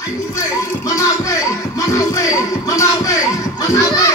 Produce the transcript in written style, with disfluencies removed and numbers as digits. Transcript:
Mamawe, mamawe, mamawe, mamawe.